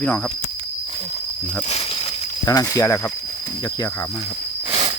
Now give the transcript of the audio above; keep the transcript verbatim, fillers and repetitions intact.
พี่น้องครับ นี่ครับ กำลังเคลียร์แล้วครับจะเคลียร์ขามากครับ